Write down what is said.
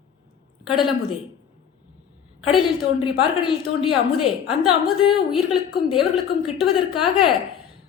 கடலமுதே, கடலில் தோன்றி பாற்கடலில் தோன்றிய அமுதே, அந்த அமுது உயிர்களுக்கும் தேவர்களுக்கும் கிட்டுவதற்காக.